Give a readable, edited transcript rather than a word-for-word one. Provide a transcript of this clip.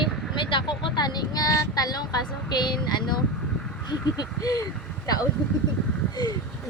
May dako ko tani nga talong kaso kin ano kaon.